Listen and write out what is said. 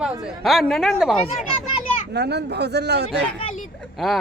हा, ननंद भाऊज. ननंद भाऊजला होते. हा.